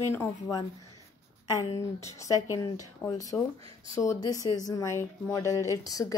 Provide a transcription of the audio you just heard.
Of one and second also. So this is my model. It's